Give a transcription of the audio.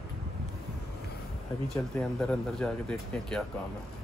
अभी चलते हैं अंदर, अंदर जाके देखते हैं क्या काम है।